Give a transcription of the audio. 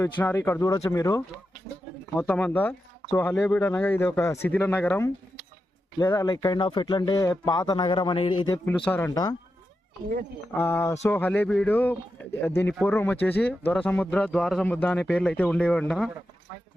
ఇచ్చినారు. ఇక్కడ చూడొచ్చు మీరు మొత్తం అంతా. సో హళేబీడు అనగా ఇది ఒక శిథిల నగరం లేదా like kind of ఎట్లా అంటే పాత నగరం అనేది అయితే పిలుస్తారంట. సో హళేబీడు దీని పూర్వం వచ్చేసి దొరసముద్ర, ద్వారసముద్ర అనే పేర్లు అయితే ఉండేవంట.